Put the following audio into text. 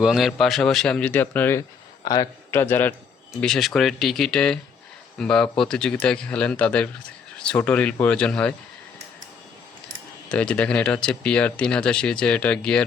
এবং এর পাশাপাশি আমি যদি আপনার আরেকটা, যারা বিশেষ করে টিকিটে বা প্রতিযোগিতায় খেলেন তাদের ছোট রিল প্রয়োজন হয়। তো এই যে দেখেন, এটা হচ্ছে PR 3000 সিরিজের, এটা গিয়ার।